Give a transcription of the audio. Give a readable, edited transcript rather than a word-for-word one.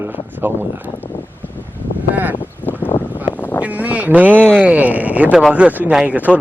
สองมื้อ นั่น นี่ เห็นแต่ว่าเฮือสุใหญ่ก็ชน